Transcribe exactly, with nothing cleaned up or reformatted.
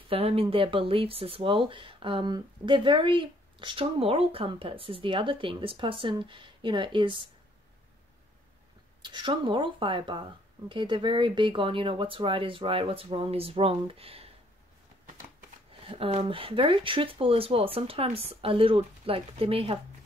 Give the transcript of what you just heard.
Firm in their beliefs as well. Um, they're very strong moral compass is the other thing. This person, you know, is strong moral fiber. Okay, they're very big on, you know, what's right is right, what's wrong is wrong. Um, very truthful as well. Sometimes a little, like, they may have